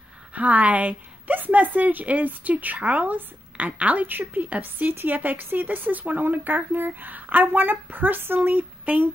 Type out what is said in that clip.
Hi, this message is to Charles and Ali Trippi of CTFXC. This is Winona Gardner. I want to personally thank